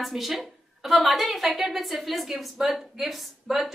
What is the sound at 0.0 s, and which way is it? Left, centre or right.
A woman's voice, centre.